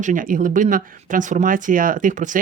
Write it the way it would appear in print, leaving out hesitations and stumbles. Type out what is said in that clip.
І глибинна трансформація тих процесів.